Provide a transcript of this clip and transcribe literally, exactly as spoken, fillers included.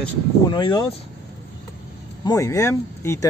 uno y dos. Muy bien. Y